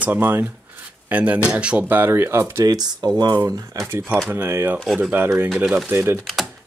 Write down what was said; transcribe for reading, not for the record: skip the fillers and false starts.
On mine. And then the actual battery updates alone after you pop in a older battery and get it updated.